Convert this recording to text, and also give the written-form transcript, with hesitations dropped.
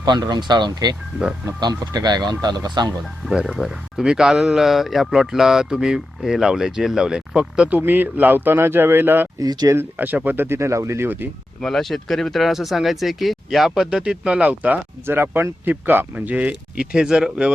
पांडुरंग साळुंखे, मुक्काम पोस्ट गायगाव, तालुका सांगोला. बरं बरं तुम्ही काल या प्लॉटला तुम्ही हे लावलंय, जेल लावलंय. फक्त तुम्ही लावताना ज्या वेळेला ही जेल अशा पद्धतीने लावलेली होती, मला शेतकरी मित्रांना असं सांगायचं आहे की या पद्धतीत न लावता जर आपण ठिपका म्हणजे इथे जर व्यवस्थित.